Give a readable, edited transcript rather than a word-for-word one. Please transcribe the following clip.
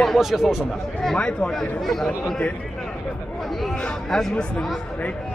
What's your thoughts on that? My thought is that, okay, as Muslims, right?